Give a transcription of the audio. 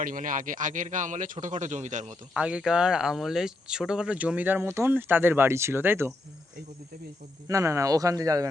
বাড়ি মানে আগেরকার আমলে ছোটখাটো জমিদার মতো। আগেকার আমলে ছোটোখাটো জমিদার মতন তাদের বাড়ি ছিল, তাই তো? এই পথ দিয়ে যাবি, এই পথ দিয়ে। না না না, ওখান দিয়ে যাবে।